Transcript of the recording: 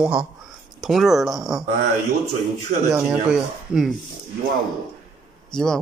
行，同日的啊。哎，有准确的 2年个月， 1.5万。 1.5万。